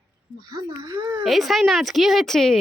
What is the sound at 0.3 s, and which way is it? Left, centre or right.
Speech, right.